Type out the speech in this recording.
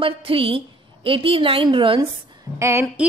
Number 3, 89 runs and.